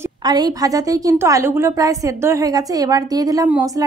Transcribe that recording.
আর এই ভাজাতেই কিন্তু আলুগুলো প্রায় সেদ্ধ হয়ে গেছে। এবার দিয়ে দিলাম মশলা।